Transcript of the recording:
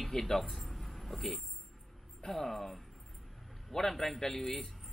Bighead dogs. Okay. What I'm trying to tell you is,